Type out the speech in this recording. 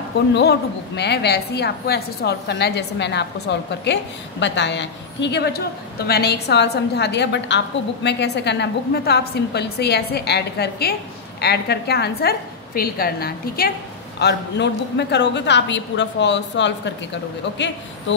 आपको नोटबुक में वैसे ही आपको ऐसे सॉल्व करना है जैसे मैंने आपको सॉल्व करके बताया है, ठीक है बच्चों। तो मैंने एक सवाल समझा दिया, बट आपको बुक में कैसे करना है, बुक में तो आप सिंपल से ही ऐसे ऐड करके आंसर फिल करना, ठीक है। और नोटबुक में करोगे तो आप ये पूरा सॉल्व करके करोगे, ओके। तो।